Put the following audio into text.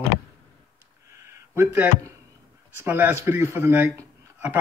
With that, it's my last video for the night. I